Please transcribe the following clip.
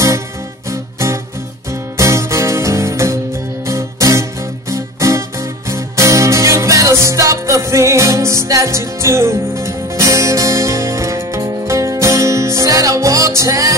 You better stop the things that you do. Said I won't tell.